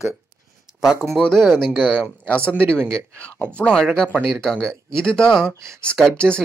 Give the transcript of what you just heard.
பார்க்கும்போது நீங்கள் அசந்துடுவீங்க, அவ்வளோ அழகாக பண்ணியிருக்காங்க. இதுதான் ஸ்கல்ப்சர்ஸ்.